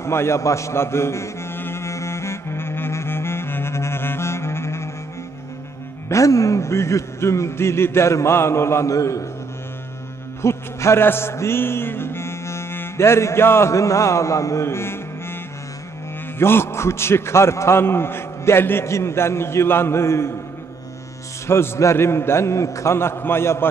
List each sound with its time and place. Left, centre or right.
0.0 s chant: left
6.0 s a man's voice: left
10.4 s music: left
16.3 s a man's voice: left
21.5 s a man's voice: left